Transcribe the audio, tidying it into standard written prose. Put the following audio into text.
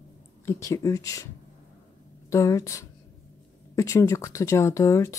2, 3, 4, 3. kutucuğa 4.